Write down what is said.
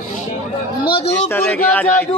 इस तरह की आज आई थी।